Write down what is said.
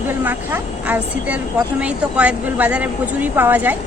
Bell মাখা। আর শীতের প্রথমেই তো কয়েত বেল বাজারে প্রচুরই পাওয়া যায়।